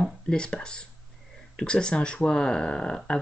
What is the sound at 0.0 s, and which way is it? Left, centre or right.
Speech, centre.